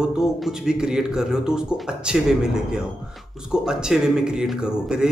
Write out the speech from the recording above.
तो कुछ भी क्रिएट कर रहे हो तो उसको अच्छे वे में लेके आओ, उसको अच्छे वे में क्रिएट करो। मेरे।